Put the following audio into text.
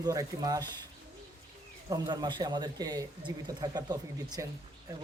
সুন্দর একটি মাস, রমজান মাসে আমাদেরকে জীবিত থাকার তৌফিক দিচ্ছেন।